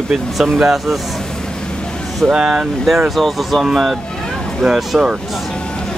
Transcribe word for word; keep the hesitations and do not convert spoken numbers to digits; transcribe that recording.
Stupid sunglasses. So, and there is also some uh, uh, shirts.